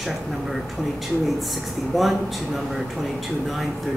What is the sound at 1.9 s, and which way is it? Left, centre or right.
Speech, centre.